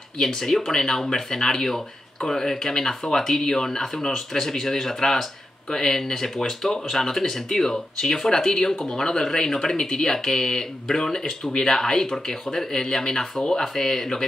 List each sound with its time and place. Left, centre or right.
0.2 s speech: centre